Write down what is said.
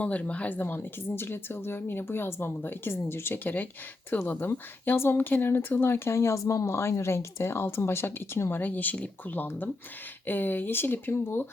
Yazmalarımı her zaman iki zincirle tığlıyorum. Yine bu yazmamı da iki zincir çekerek tığladım. Yazmamın kenarını tığlarken yazmamla aynı renkte Altınbaşak 2 numara yeşil ip kullandım. Yeşil ipim bu.